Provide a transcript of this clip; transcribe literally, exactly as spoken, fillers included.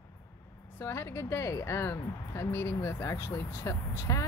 So I had a good day. Um, had a meeting with actually Ch- Chad.